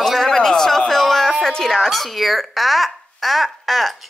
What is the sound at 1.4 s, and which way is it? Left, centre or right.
Speech, centre.